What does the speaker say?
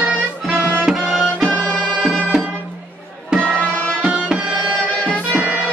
(no speech)